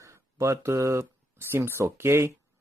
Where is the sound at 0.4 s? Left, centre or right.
Right.